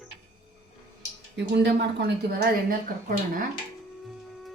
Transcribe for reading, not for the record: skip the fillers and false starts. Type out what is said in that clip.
ಈ ಗುಂಡೆ ಮಾಡ್ಕೊಂಡಿದ್ದೀವಲ್ಲ, ಅದು ಎಣ್ಣೆಲಿ ಕರ್ಕೊಳ್ಳೋಣ.